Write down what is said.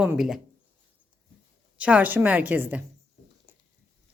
Bile. Çarşı merkezde.